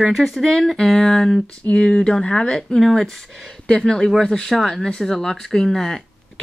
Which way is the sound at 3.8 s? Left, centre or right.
Centre.